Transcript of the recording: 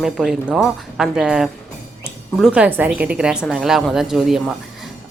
போயிருந்தோம். அந்த blue colour sari கட்டி கிராஸ் ஆனாங்களே, அவங்க தான் ஜோதி அம்மா.